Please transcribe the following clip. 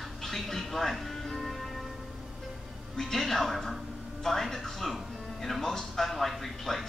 Completely blank. We did, however, find a clue in a most unlikely place.